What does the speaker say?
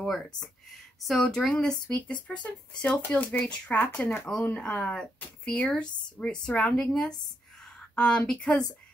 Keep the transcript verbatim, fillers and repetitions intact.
Swords. So during this week, this person still feels very trapped in their own uh, fears surrounding this, um, because